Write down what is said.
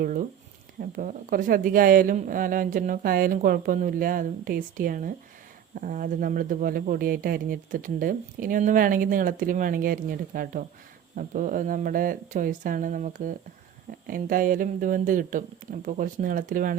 ഉള്ളൂ. അപ്പോൾ കുറച്ച് അധികമായാലും നാലോ അഞ്ചെണ്ണമൊക്കെ ആയാലും കുഴപ്പമൊന്നുമില്ല, അതും ടേസ്റ്റിയാണ്. അത് നമ്മളിതുപോലെ പൊടിയായിട്ട് അരിഞ്ഞെടുത്തിട്ടുണ്ട്. ഇനി ഒന്ന് വേണമെങ്കിൽ നീളത്തിലും വേണമെങ്കിൽ അരിഞ്ഞെടുക്കാം കേട്ടോ. അപ്പോൾ നമ്മുടെ ചോയ്സാണ്, നമുക്ക് എന്തായാലും ഇത് വെന്ത് കിട്ടും. അപ്പോൾ കുറച്ച് നീളത്തിൽ വേണമെങ്കിൽ.